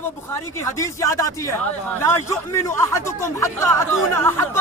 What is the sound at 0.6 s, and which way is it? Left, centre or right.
Speech, centre.